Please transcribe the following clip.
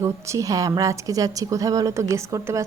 হচ্ছি। হ্যাঁ, আমরা আজকে যাচ্ছি কোথায় বলো তো? গেস করতে পারছো?